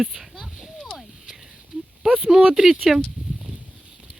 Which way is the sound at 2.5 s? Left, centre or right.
Centre.